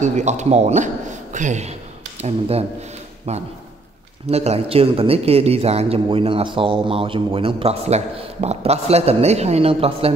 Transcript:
គឺវាអស់ថ្មណា។ OK អែមែនតើបាទនៅកន្លែងជើងទៅនេះគេ design ជាមួយនឹងអក្សរមកជាមួយនឹង brushless បាទ brushless ទៅនេះហើយនិង brushless។